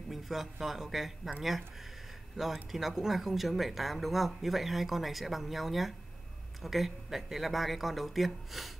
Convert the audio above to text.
Bình phương. Rồi, ok, bằng nha. Rồi, thì nó cũng là 0.78 đúng không? Như vậy hai con này sẽ bằng nhau nhá. Ok, đấy, đấy là ba cái con đầu tiên.